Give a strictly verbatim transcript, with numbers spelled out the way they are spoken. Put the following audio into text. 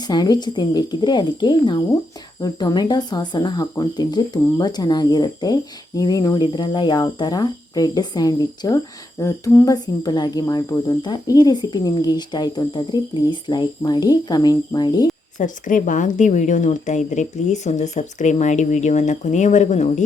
Sandwich ತಿನ್ನಬೇಕಿದ್ರೆ ಅದಕ್ಕೆ ನಾವು tomato ಸಾಸನ್ನು ಹಾಕ್ಕೊಂಡು ತಿಂದರೆ ತುಂಬ ಚೆನ್ನಾಗಿರುತ್ತೆ. ನೀವೇ ನೋಡಿದ್ರಲ್ಲ ಯಾವ ಥರ ಬ್ರೆಡ್ ಸ್ಯಾಂಡ್ವಿಚ್ ತುಂಬ ಸಿಂಪಲಾಗಿ ಮಾಡ್ಬೋದು ಅಂತ. ಈ ರೆಸಿಪಿ ನಿಮಗೆ ಇಷ್ಟ ಆಯಿತು ಅಂತಂದರೆ ಪ್ಲೀಸ್ ಲೈಕ್ ಮಾಡಿ, ಕಮೆಂಟ್ ಮಾಡಿ. ಸಬ್ಸ್ಕ್ರೈಬ್ ಆಗದೆ ವಿಡಿಯೋ ನೋಡ್ತಾ ಇದ್ದರೆ ಪ್ಲೀಸ್ ಒಂದು ಸಬ್ಸ್ಕ್ರೈಬ್ ಮಾಡಿ, ವಿಡಿಯೋವನ್ನು ಕೊನೆಯವರೆಗೂ ನೋಡಿ.